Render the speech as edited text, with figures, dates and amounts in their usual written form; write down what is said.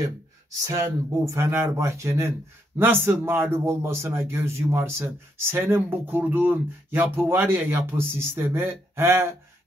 Sen bu Fenerbahçe'nin nasıl mağlup olmasına göz yumarsın? Senin bu kurduğun yapı var ya, yapı sistemi, he?